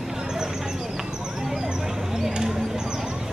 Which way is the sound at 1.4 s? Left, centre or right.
Centre.